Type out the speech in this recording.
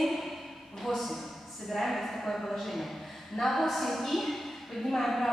8. Собираем в такое положение. На 8 и поднимаем правую.